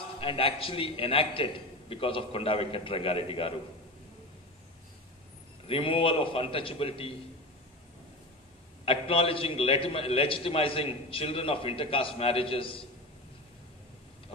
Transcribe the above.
And actually enacted because of Konda Venkata Ranga Reddy Garu. Removal of untouchability, acknowledging, legitimizing children of intercaste marriages,